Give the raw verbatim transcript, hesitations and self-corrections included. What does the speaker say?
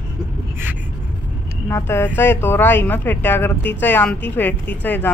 ना तो चाहे तो राही में फेटा करती, चाहे आंती फेटती, चाहे।